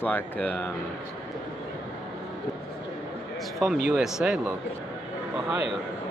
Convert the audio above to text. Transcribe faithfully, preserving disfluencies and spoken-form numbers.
Like, um, it's from U S A, look. Ohio.